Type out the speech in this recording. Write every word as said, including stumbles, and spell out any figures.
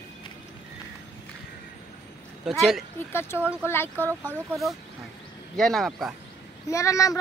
तो चल विकास चौहान को लाइक करो, फॉलो करो। क्या नाम आपका? मेरा नाम।